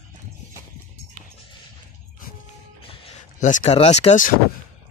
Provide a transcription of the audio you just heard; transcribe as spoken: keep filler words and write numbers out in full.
Las carrascas.